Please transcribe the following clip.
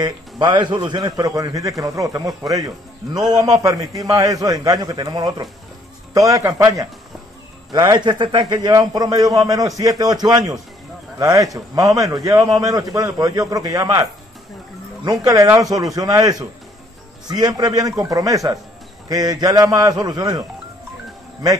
Va a haber soluciones, pero con el fin de que nosotros votemos por ello. No vamos a permitir más esos engaños que tenemos nosotros. Toda campaña. La ha hecho este tanque lleva un promedio más o menos 7, 8 años. La ha hecho, más o menos, lleva más o menos, pues yo creo que ya más. Nunca le dan solución a eso. Siempre vienen con promesas que ya le van a dar solución a eso. Me